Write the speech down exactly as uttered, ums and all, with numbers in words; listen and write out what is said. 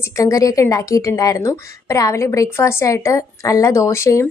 Chicken കറിയൊക്കെ ഉണ്ടാക്കിയിട്ടുണ്ടായിരുന്നു. അപ്പോൾ രാവിലെ ബ്രേക്ക്ഫാസ്റ്റായിട്ട് നല്ല ദോശയും.